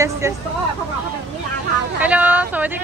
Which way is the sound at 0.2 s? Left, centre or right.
Centre.